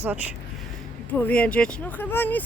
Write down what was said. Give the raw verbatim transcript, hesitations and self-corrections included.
I powiedzieć. No chyba nic.